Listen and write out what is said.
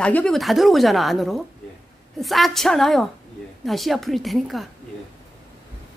낙엽이고 다 들어오잖아, 안으로. 예. 싹 치워놔요. 예. 나 씨앗 뿌릴 테니까. 예.